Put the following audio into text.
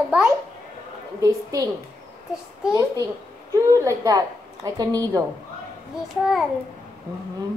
Bite? They sting. The sting? They sting. Like that. Like a needle. This one.